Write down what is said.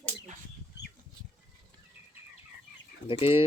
দেখি।